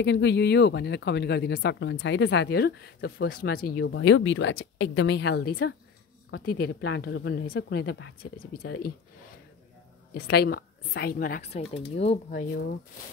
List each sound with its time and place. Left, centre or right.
0.0 s speech: left
10.1 s speech: left